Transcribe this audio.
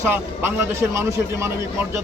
বাংলাদেশের মানুষের যে মানবিক মর্যাদা।